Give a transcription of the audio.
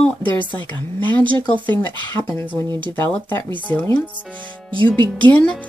There's like a magical thing that happens when you develop that resilience. You begin